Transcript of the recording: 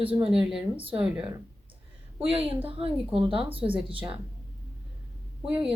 Çözüm önerilerimi söylüyorum. Bu yayında hangi konudan söz edeceğim? Bu yayın